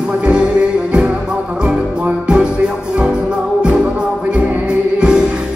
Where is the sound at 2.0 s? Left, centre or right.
Centre.